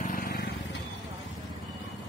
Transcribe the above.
(no speech)